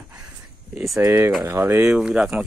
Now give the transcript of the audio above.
Isso aí, galera. Valeu, virar como.